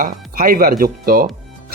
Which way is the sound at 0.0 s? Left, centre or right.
Right.